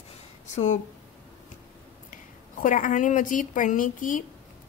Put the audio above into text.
सो कुरान मजीद पढ़ने की।